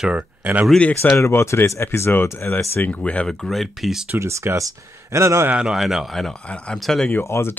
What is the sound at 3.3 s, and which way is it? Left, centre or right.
Speech, centre.